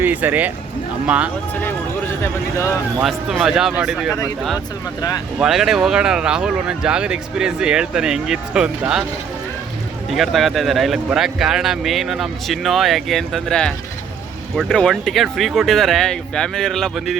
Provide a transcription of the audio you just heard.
ಈ ಸರಿ ಅಮ್ಮ. ಒಂದ್ಸಲಿ ಹುಡುಗರ ಜೊತೆ ಬಂದಿದ್ದು. ಮಸ್ತ್ ಮಜಾ ಮಾಡಿದ್ವಿ. ಸಖತ್ತಾಗಿತ್ತು ಹೋದ್ಸಲ ಮಾತ್ರ. ಒಳಗಡೆ ಹೋಗೋಣ. ರಾಹುಲ್ ಒಂದೊಂದು ಜಾಗದ ಎಕ್ಸ್ಪೀರಿಯನ್ಸ್ ಹೇಳ್ತಾನೆ ಹೆಂಗಿತ್ತು ಅಂತ. ಟಿಕೆಟ್ ತಗೋತಾ ಇದ್ದಾರೆ. ಇಲ್ಲ, ಬರೋಕ್ಕೆ ಕಾರಣ ಮೇನು ನಮ್ಮ ಚಿನ್ನು. ಯಾಕೆ ಅಂತಂದರೆ ಕೊಟ್ಟರೆ ಒಂದು ಟಿಕೆಟ್ ಫ್ರೀ ಕೊಟ್ಟಿದ್ದಾರೆ. ಈಗ ಫ್ಯಾಮಿಲಿಯವರೆಲ್ಲ ಬಂದಿದ್ದೀವಿ.